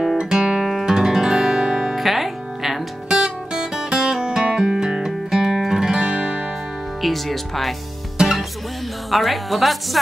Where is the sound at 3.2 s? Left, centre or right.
Centre.